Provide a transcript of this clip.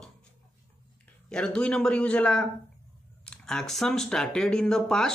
ୟାର 2 number use ହେଲା action started in the past.